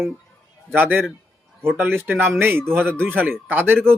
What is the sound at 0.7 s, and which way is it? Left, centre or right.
Speech, right.